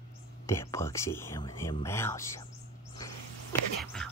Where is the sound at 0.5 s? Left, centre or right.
Centre.